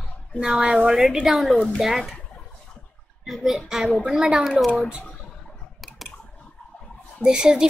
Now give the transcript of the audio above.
Now I've already downloaded that. I've opened my downloads. This is the